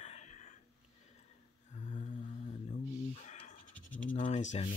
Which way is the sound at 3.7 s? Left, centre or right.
Centre.